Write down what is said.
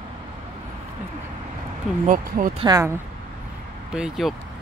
ពីមុខ hotel ពេលយប់។